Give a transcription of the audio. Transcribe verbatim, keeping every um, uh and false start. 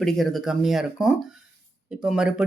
பிடிக்கிறது கம்மியாக இருக்கும். இப்போ மறுபடி.